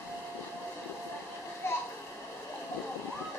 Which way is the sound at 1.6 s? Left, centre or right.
Left.